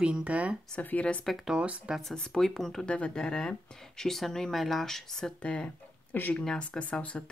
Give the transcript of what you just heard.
Cuvinte, să fii respectos, dar să spui punctul de vedere și să nu-i mai lași să te jignească sau să te